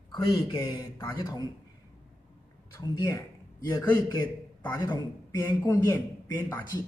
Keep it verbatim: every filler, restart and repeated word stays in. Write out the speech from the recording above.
可以给打气筒充电，也可以给打气筒边供电边打气。